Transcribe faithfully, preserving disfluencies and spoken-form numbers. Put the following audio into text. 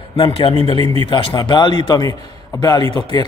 Nem kell minden indításnál beállítani, a beállított.